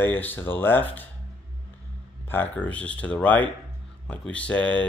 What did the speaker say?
Is to the left, Packers is to the right. Like we said,